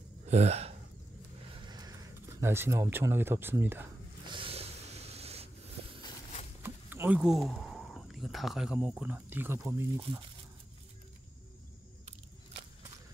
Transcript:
날씨는 엄청나게 덥습니다. 어이구, 네가 다 갉아먹었구나. 네가 범인이구나.